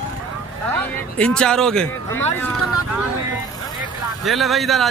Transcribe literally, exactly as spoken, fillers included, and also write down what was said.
इन चारों के। ये ले भाई इधर।